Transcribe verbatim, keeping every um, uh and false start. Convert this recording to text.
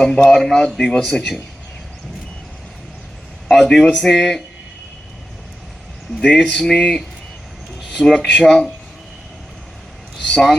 સંભારણા દિવસ છે. આ દિવસે દેશની સુરક્ષા, શાંતિ.